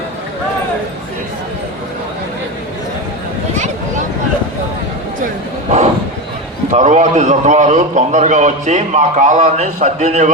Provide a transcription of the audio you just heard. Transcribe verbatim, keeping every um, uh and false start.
తరువాతి జతవారు తొందరగా వచ్చి మా కాలాన్ని సద్వినియోగం.